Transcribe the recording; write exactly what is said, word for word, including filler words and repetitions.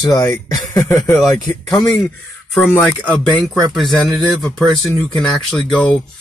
Like, like coming from like a bank representative, a person who can actually go